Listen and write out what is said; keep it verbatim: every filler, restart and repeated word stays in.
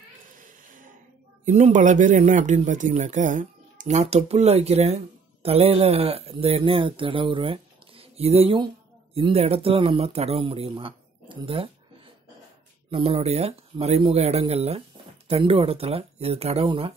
இன்னும் பல பேர் என்ன அப்படின்னு பார்த்தீங்கன்னாக்கா, நான் தொப்புளில் வைக்கிறேன், தலையில் இந்த எண்ணெயை தடவுறேன், இதையும் இந்த இடத்துல நம்ம தடவ முடியுமா? இந்த நம்மளுடைய மறைமுக இடங்கள்ல தண்டு வடத்தில் இது தடவுனா.